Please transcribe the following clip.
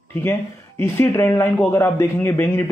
ठीक है। इसी ट्रेंड लाइन को अगर आप देखेंगे बैंक निफ्टी।